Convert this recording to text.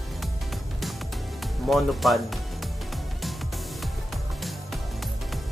Monopod.